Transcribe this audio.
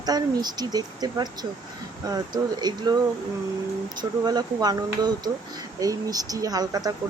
তার মিষ্টি দেখতে পারছো? তো এগুলো ছোটোবেলা খুব আনন্দ হতো এই মিষ্টি হালখাতা করে।